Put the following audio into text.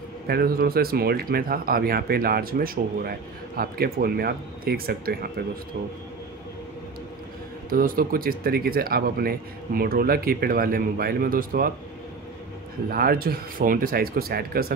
पहले तो थोड़ा सा स्मॉल में था, अब यहाँ पे लार्ज में शो हो रहा है आपके फ़ोन में, आप देख सकते हो यहाँ पे दोस्तों। तो दोस्तों कुछ इस तरीके से आप अपने मोटोरोला कीपैड वाले मोबाइल में दोस्तों आप large font size को सेट कर सकते।